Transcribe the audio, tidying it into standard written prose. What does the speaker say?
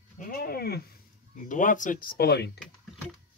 Ну, 20 с половинкой.